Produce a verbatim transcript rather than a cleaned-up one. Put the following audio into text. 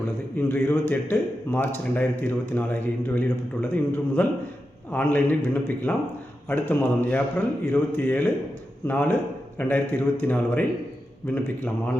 உள்ளது. இன்று இருபத்தி எட்டு மார்ச் ரெண்டாயிரத்தி இருபத்தி நாலு ஆகிய இன்று வெளியிடப்பட்டுள்ளது. இன்று முதல் ஆன்லைனில் விண்ணப்பிக்கலாம். அடுத்த மாதம் ஏப்ரல் இருபத்தி ஏழு நாலு ரெண்டாயிரத்தி இருபத்தி நாலு வரை விண்ணப்பிக்கலாம். ஆன்லைன்.